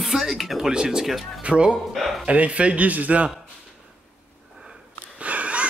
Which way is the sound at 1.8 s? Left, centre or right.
Centre.